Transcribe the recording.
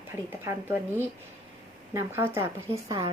ผลิตภัณฑ์ตัวนี้ นำเข้าจากประเทศสห